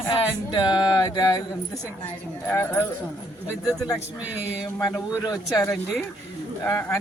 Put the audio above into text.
And విద్యుత్ లక్ష్మి మన ఊరు వచ్చారండి.